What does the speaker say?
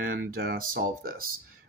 And solve this.